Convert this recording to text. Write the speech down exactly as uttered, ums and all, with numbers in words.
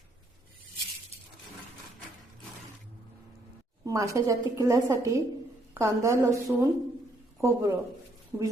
माशाच्या तिकल्यासाठी कांदा, लसूण, खोबरं.